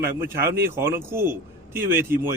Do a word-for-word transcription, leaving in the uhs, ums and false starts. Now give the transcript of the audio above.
หนักเมื่อเช้านี้ของทั้งคู่ที่เวทีมวย